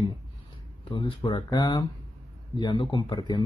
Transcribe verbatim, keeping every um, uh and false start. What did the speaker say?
Entonces por acá ya ando compartiendo.